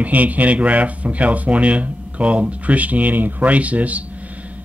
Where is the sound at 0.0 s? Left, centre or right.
Right.